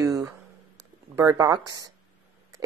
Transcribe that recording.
Bird Box.